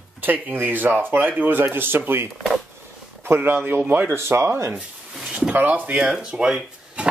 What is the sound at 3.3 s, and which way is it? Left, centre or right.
Speech, right.